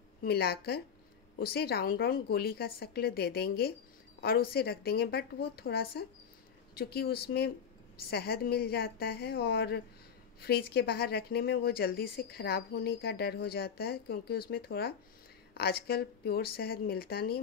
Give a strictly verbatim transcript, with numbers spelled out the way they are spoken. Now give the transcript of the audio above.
मिलाकर उसे round round गोली का शक्ल दे देंगे और उसे रख देंगे। बट वो थोड़ा सा, चूँकि उसमें शहद मिल जाता है और फ्रिज के बाहर रखने में वो जल्दी से ख़राब होने का डर हो जाता है, क्योंकि उसमें थोड़ा आजकल प्योर शहद मिलता नहीं।